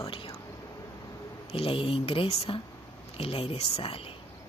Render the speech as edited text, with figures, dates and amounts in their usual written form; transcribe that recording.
El aire ingresa, el aire sale.